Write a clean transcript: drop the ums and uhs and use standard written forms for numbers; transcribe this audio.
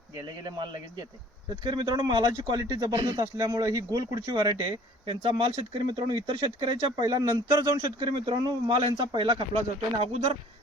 गेले गेले माल लगेच देते. शेतकरी मित्रांनो, मालाची क्वालिटी जबरदस्त असल्यामुळे ही गोलकुडची व्हरायटी आहे. यांचा माल शेतकरी मित्रांनो इतर शेतकऱ्याच्या पहिला नंतर जाऊन शेतकरी मित्रांनो माल यांचा पहिला खपला जातो आणि अगोदर.